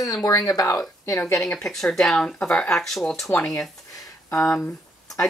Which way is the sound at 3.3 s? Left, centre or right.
Left.